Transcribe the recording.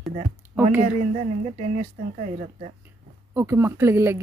ಇದೆ. 1 ಇಯರಿಂದ ನಿಮಗೆ 10 ಇಯರ್ಸ್ ತನಕ ಇರುತ್ತೆ. ಓಕೆ, ಮಕ್ಕಳಿಗೆ.